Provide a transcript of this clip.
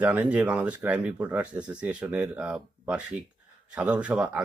জানেন যে Bangladesh crime reporters অ্যাসোসিয়েশনের বার্ষিক সাধারণ সভা।